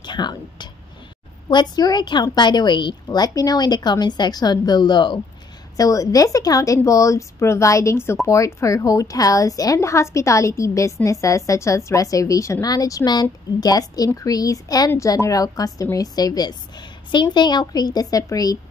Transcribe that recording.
Account. What's your account, by the way? Let me know in the comment section below. So this account involves providing support for hotels and hospitality businesses such as reservation management, guest inquiries, and general customer service. Same thing, I'll create a separate